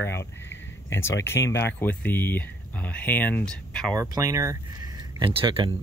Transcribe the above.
Out. And so I came back with the hand power planer and took a